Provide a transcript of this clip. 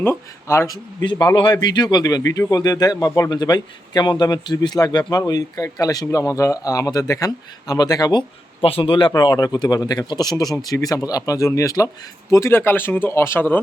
আর ভালো হয় video call দিবেন, ভিডিও কল দিয়ে বলবেন যে ভাই কেমন দামের থ্রি পিস লাগবে আপনার, ওই কালেকশনগুলো আমাদের দেখান, আমরা দেখাবো। পছন্দ হলে আপনারা অর্ডার করতে পারবেন। দেখেন কত সুন্দর সুন্দর থ্রি পিস আমরা আপনার জন্য নিয়ে আসলাম। প্রতিটা কালেকশন কিন্তু অসাধারণ।